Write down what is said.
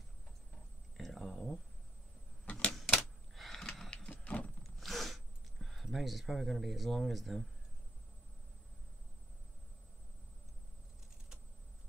At all. Bangs is probably going to be as long as the.